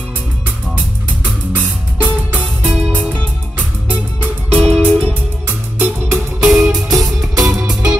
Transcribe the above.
(no speech)